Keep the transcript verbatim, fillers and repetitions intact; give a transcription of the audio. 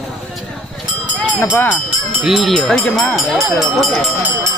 என்னப்பா? வீடியோ. பதிக்கமா?